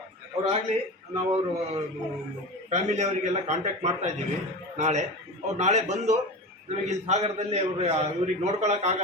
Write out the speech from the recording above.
ಅವರಾಗಲಿ ನಾವು ಅವರು ಫ್ಯಾಮಿಲಿ ಅವರಿಗೆಲ್ಲ ಕಾಂಟ್ಯಾಕ್ಟ್ ಮಾಡ್ತಾ ಇದ್ದೀವಿ. ನಾಳೆ ಅವ್ರು ನಾಳೆ ಬಂದು ನಮಗೆ ಇಲ್ಲಿ ಸಾಗರದಲ್ಲಿ ಅವರು ಇವ್ರಿಗೆ ನೋಡ್ಕೊಳಕ್ಕಾಗಲ್ಲ.